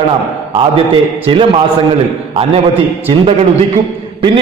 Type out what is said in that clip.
കാണാം. ആദ്യത്തെ ചില മാസങ്ങളിൽ അനവധി ചിന്തകൾ ഉദിക്കും.